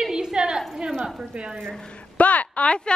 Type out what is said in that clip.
You set him up for failure. But I